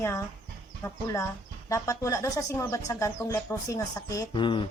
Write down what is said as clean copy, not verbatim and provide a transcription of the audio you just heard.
Niya nga pula. Dapat wala daw siya sing mabatyagan kung leprosy nga sakit.